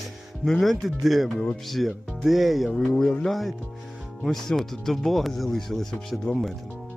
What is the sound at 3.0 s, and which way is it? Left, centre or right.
Speech, centre.